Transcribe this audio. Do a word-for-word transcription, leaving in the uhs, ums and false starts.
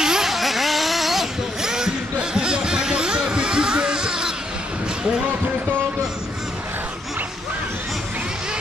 dix-neuf heures cinquante-neuf et dix secondes. On rentre au stand.